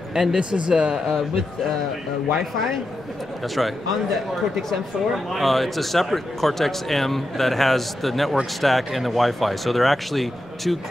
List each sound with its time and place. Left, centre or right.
0.1 s speech: centre
0.4 s speech: right
1.0 s speech: centre
3.5 s speech: centre